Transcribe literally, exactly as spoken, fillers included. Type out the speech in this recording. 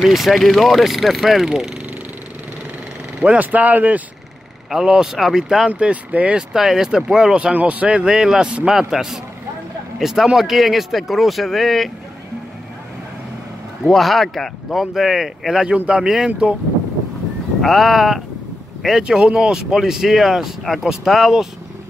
Mis seguidores de Facebook, buenas tardes a los habitantes de, esta, de este pueblo, San José de las Matas. Estamos aquí en este cruce de Oaxaca, donde el ayuntamiento ha hecho unos policías acostados.